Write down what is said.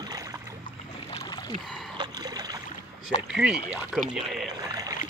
C'est à cuire, comme dirait.